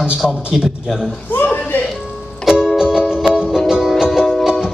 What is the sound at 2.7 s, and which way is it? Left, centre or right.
Music, centre.